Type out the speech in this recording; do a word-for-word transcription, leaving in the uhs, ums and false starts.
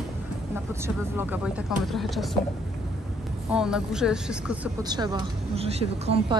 Na potrzeby vloga, bo i tak mamy trochę czasu. O, na górze jest wszystko, co potrzeba. Można się wykąpać.